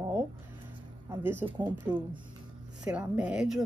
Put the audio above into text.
Às vezes eu compro, sei lá, médio.